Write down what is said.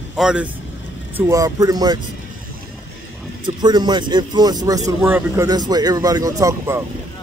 Artists to pretty much influence the rest of the world, because that's what everybody gonna talk about.